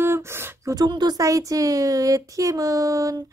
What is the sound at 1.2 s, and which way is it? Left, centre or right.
Speech, right.